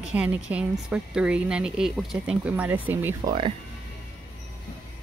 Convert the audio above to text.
Candy canes for $3.98, which I think we might have seen before.